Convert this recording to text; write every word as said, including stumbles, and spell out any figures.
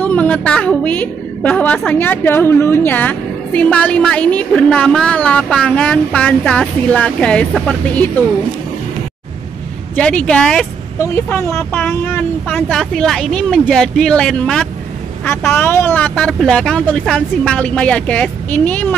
Mengetahui bahwasannya dahulunya Simpang Lima ini bernama Lapangan Pancasila guys, seperti itu. Jadi guys, tulisan Lapangan Pancasila ini menjadi landmark atau latar belakang tulisan Simpang Lima ya guys. Ini.